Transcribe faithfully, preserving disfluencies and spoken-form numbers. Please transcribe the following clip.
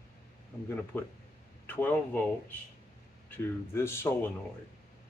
I'm gonna put twelve volts to this solenoid.